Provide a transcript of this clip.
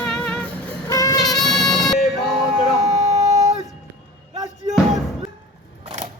মাতরম। রাষ্ট্রীয়।